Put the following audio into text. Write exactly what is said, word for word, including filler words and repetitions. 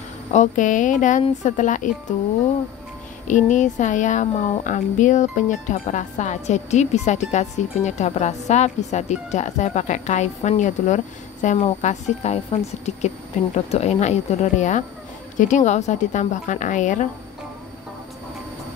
Oke, dan setelah itu ini saya mau ambil penyedap rasa. Jadi bisa dikasih penyedap rasa, bisa tidak. Saya pakai kaifen ya dulur. Saya mau kasih kaifen sedikit ben rodok enak ya dulur ya. Jadi nggak usah ditambahkan air.